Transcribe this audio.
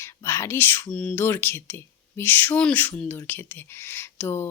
ভারী সুন্দর খেতে, ভীষণ সুন্দর খেতে। তো।